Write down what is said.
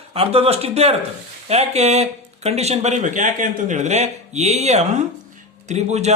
ಅರ್ಧದಷ್ಟು ಇದ್ದೇ ಇರ್ತದೆ. ಯಾಕೆ? ಕಂಡೀಷನ್ ಬರೀಬೇಕು. ಯಾಕೆ ಅಂತಂದು ಹೇಳಿದ್ರೆ AM Tribhuja.